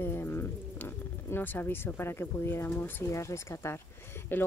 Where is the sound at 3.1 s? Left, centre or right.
Left.